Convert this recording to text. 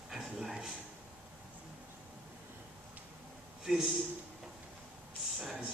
At life. This satisfies.